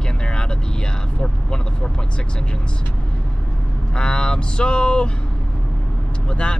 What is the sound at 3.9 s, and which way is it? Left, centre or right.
Speech, left.